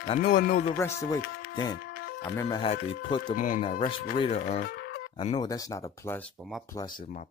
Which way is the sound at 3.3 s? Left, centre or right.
Left.